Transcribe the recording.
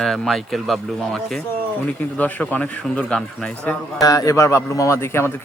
Michael Bablu মামাকে। উনি কিন্তু দর্শক অনেক সুন্দর গান শোনাইছে। এবার বাবলু মামা দেখি আমাদের।